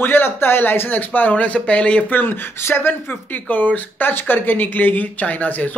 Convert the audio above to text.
मुझे लगता है लाइसेंस एक्सपायर होने से पहले ये फिल्म 750 करोड़ टच करके निकलेगी चाइना से।